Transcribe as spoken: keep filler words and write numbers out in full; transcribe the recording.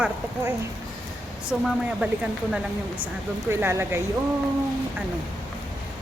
Kwarto ko eh. So mamaya balikan ko na lang yung isa. Doon ko ilalagay yung ano,